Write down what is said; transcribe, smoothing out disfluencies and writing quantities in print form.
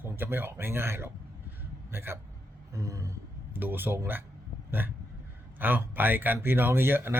คงจะไม่ออกง่ายๆหรอก นะครับ ดูทรงแล้ว นะ เอาไปกันพี่น้องเยอะนะ